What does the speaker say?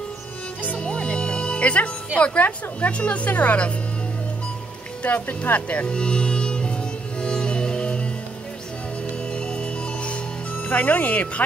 There's some more in it, girl. Is there? Yeah. Laura, grab some of the center out of the big pot there. If I known you needed pie.